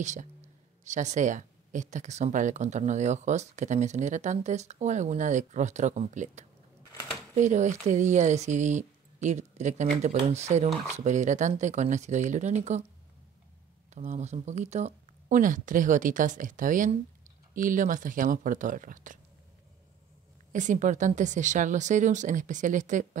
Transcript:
Ya sea estas que son para el contorno de ojos, que también son hidratantes, o alguna de rostro completo. Pero este día decidí ir directamente por un serum super hidratante con ácido hialurónico. Tomamos un poquito, unas 3 gotitas está bien, y lo masajeamos por todo el rostro. Es importante sellar los serums, en especial este.